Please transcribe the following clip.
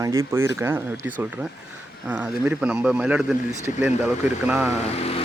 அங்கேயும் போயிருக்கேன், அதை பற்றி சொல்கிறேன். அதேமாரி இப்போ நம்ம மயிலாடுதுறை டிஸ்ட்ரிக்ட்லேயே இந்த அளவுக்கு இருக்குன்னா.